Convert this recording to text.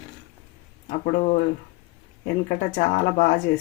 అప్పుడు వెనకట చాలా బాగా.